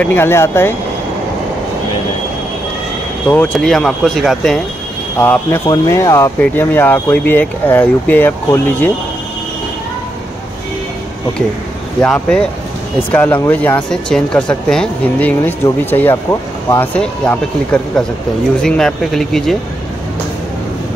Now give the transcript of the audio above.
निकालने आता है? नहीं। तो चलिए हम आपको सिखाते हैं। अपने फ़ोन में पेटीएम या कोई भी एक UPI app खोल लीजिए। ओके, यहाँ पे इसका लैंग्वेज यहाँ से चेंज कर सकते हैं, हिंदी, इंग्लिश जो भी चाहिए आपको वहाँ से यहाँ पे क्लिक करके कर सकते हैं। यूजिंग मैप पे क्लिक कीजिए।